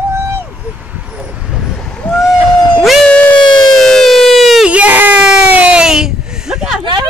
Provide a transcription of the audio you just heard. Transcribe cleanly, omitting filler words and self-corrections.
Whee! Yay! Look out!